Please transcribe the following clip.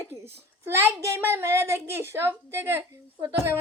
Flight gamer মেরে দেখি সব থেকে প্রথমে।